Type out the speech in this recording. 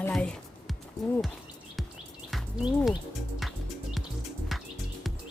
อะไร อู้ อู้